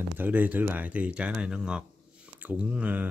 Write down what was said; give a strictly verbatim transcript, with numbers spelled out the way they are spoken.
Mình thử đi thử lại thì trái này nó ngọt cũng.